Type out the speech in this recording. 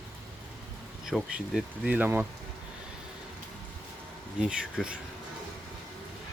Çok şiddetli değil ama bin şükür.